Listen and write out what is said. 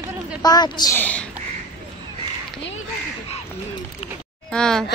5। हाँ।